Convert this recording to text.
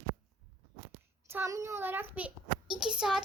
Tahmin olarak bir 2 saat.